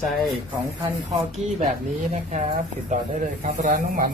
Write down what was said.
ใจของพันธุ์คอกี้แบบนี้นะครับ ติดต่อได้เลยครับร้านน้องหมา